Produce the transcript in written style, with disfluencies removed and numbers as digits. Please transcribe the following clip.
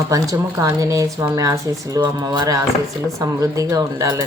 పంచముఖ ఆంజనేయ స్వామి ఆశీస్సులు, అమ్మవారి ఆశీస్సులు సమృద్ధిగా ఉండాలని.